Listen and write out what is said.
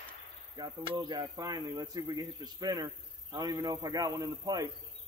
Got the little guy finally. Let's see if we can hit the spinner. I don't even know if I got one in the pipe.